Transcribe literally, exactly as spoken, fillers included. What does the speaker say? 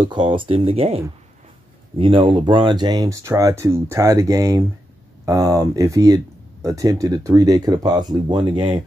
Cost him the game. You know, LeBron James tried to tie the game. Um, if he had attempted a three, they could have possibly won the game.